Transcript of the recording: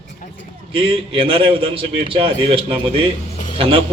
की येणाऱ्या विधानसभेच्या अधिवेशनामध्ये खानापूर.